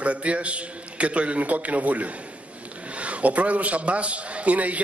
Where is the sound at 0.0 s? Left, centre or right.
Right.